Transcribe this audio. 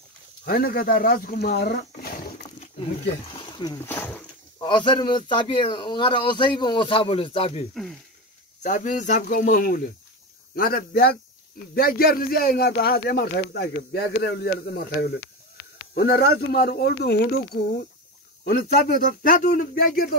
होइन कता राजकुमार के असर में चाबी ngara osai bo osa bole चाबी चाबी सबको महमुले ngara bag bag ger लिया ngara हाथ एमा थायो ताके ब्याग रे लिया एमा थायो उन राजकुमार ओल्डु हुडुकु उन चाबी तो प्याटु ब्याग।